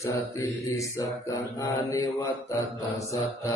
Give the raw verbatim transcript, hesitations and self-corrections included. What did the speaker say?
สติติสกังอานิวัตตตังสัตต